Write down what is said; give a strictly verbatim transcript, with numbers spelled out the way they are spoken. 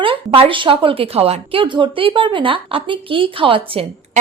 বাড়ির সকলকে খাওয়ান। কেউ ধরতেই পারবে না আপনি কি খাওয়াচ্ছেন।